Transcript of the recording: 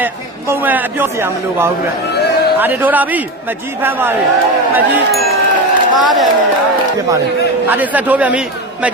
ပုံမှန်အပြောစရာမလိုပါဘူးခင်ဗျ။အာဒီထိုးတာပြီမကြီးဖမ်းပါလေမကြီးပါပြန်ပြီဗျာဖြစ်ပါတယ်။အာဒီဆက်ထိုးပြန်ပြီမ